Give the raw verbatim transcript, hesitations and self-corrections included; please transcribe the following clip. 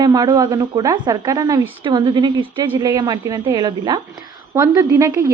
ಮಾಡುವಾಗನೂ ಕೂಡ ಸರ್ಕಾರ ನಾವು ಇಷ್ಟು ಒಂದು ದಿನಕ್ಕೆ ಇಷ್ಟೇ ಜಿಲ್ಲೆಗೆ ಮಾಡ್ತೀವಿ ಅಂತ ಹೇಳೋದಿಲ್ಲ. ಒಂದು ದಿನಕ್ಕೆ.